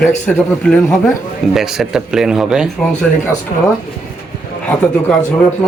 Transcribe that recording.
Back side আপনার plane হবে। Back সাইডটা প্লেন হবে। ফ্রন্ট সাইডে কাজ করা, হাতে তো কাজ হবে আপনার।